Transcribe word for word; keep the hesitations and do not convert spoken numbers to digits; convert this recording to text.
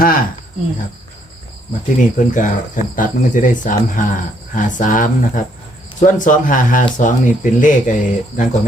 ห้านะครับ มาที่นี่เพิ่นก็คันตัดมันก็จะได้สามห้าห้าสามนะครับ ส่วนสองห้าห้าสองนี่เป็นเลขไอ้นั่นก็